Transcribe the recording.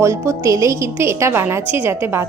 অল্প তেলেই কিন্তু এটা বানাচ্ছি যাতে।